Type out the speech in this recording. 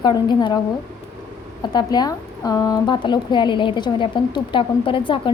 काढून घेणार आहोत. आता आपल्या भाताला उकळी आलेली आहे, त्याच्यामध्ये आपण तूप टाकून परत झाकण.